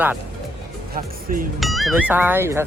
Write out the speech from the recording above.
รัส ทักซิม ไม่ใช่